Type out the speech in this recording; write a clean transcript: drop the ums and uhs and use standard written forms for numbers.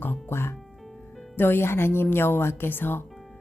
것과 너희 하나님 여호와께서